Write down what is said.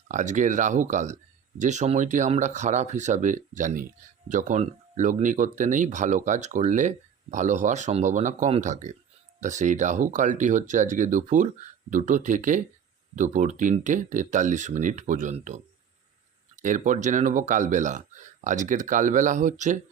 আজকের রাহুকাল, যে সময়টি আমরা খারাপ হিসাবে জানি, যখন লগ্নি করতে নেই, ভালো কাজ করলে ভালো হওয়ার সম্ভাবনা কম থাকে। তা সেই রাহুকালটি হচ্ছে আজকে দুপুর 2টো থেকে দুপুর 3টে 43 মিনিট পর্যন্ত। এরপর জেনে নেব কালবেলা। আজকের কালবেলা হচ্ছে